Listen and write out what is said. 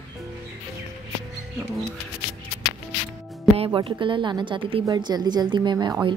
तो मैं water colour लाना चाहती थी, बट जल्दी जल्दी में मैं ऑयल।